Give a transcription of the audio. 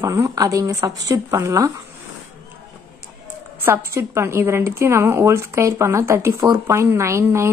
பண்ணோம். அதை இங்கே சப்ஸ்டியூட் பண்ணலாம். சப்ஸ்டியூட் பண்ண இது ரெண்டுத்தையும் நம்ம ஹோல் ஸ்கொயர் பண்ணால் 34.99.